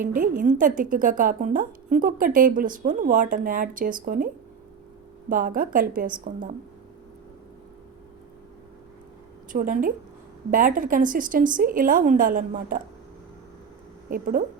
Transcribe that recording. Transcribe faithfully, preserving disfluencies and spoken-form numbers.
పిండి ఇంత తిక్కుగా కాకుండా ఇంకొక టేబుల్ స్పూన్ వాటర్ని యాడ్ చేసుకొని బాగా కలిపేసుకుందాం. చూడండి, బ్యాటర్ కన్సిస్టెన్సీ ఇలా ఉండాలన్నమాట. ఇప్పుడు.